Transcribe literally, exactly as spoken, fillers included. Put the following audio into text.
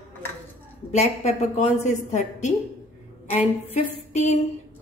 Black peppercorns is thirty and fifteen.